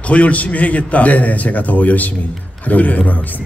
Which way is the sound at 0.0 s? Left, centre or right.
Left.